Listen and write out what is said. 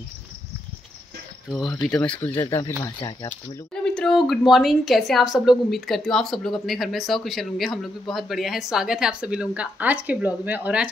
तो अभी तो मैं स्कूल चलता हूँ, फिर वहाँ से आके आपको मिलूँ। हेलो मित्रों, गुड मॉर्निंग। कैसे हैं आप सब लोग? उम्मीद करती हूँ आप सब लोग अपने घर में सकुशल होंगे। हम लोग भी बहुत बढ़िया है। स्वागत है आप सभी लोगों का आज के ब्लॉग में। और आज